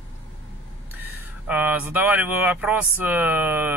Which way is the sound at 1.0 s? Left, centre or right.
Centre.